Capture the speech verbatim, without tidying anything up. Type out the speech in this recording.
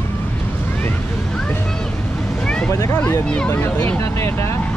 Oke. Eh, kok banyak kali ya minta-minta ini.